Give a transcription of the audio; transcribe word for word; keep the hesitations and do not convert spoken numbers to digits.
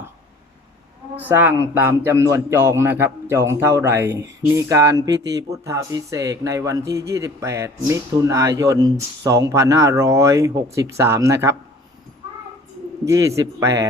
สร้างตามจำนวนจองนะครับ จองเท่าไหร่ มีการพิธีพุทธาภิเษกในวันที่ ยี่สิบแปด มิถุนายน สองพันห้าร้อยหกสิบสาม นะครับ ยี่สิบแปด